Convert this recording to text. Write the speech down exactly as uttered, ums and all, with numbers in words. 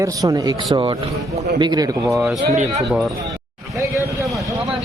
તેરસો ને એકસઠ, બી ગ્રેડ કપાસ, મીડિયમ સુપર.